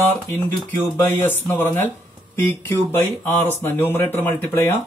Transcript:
R into Q by S എന്ന് പറഞ്ഞാൽ PQ by RS. Numerator multiply ചെയ്യാം.